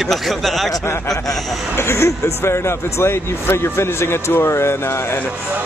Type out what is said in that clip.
Back up that argument. It's fair enough. It's late. You're finishing a tour, and.